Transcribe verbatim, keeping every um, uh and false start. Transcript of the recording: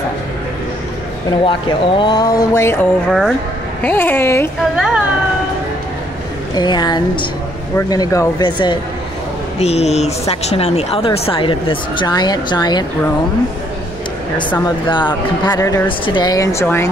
I'm gonna walk you all the way over. Hey! Hello! And we're gonna go visit the section on the other side of this giant, giant room. Here's some of the competitors today enjoying.